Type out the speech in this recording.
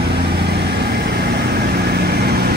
(no speech)